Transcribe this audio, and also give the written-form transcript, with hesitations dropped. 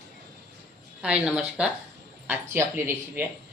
हाय, नमस्कार. आजची आपली रेसिपी आहे.